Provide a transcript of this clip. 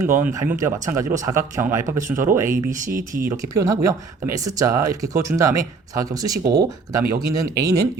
건 닮음 때와 마찬가지로 사각형 알파벳 순서로 A, B, C, D 이렇게 표현하고요. 그다음에 S자 이렇게 그어준 다음에 사각형 쓰시고, 그 다음에 여기는 A는